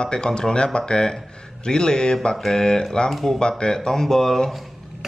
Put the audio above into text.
Pakai kontrolnya pakai relay, pakai lampu, pakai tombol.